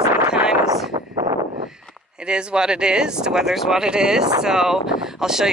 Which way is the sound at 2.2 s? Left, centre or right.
Right.